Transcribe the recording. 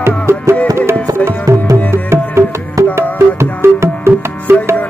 جے سہیو نی میرے دل دا جانی، سہیو۔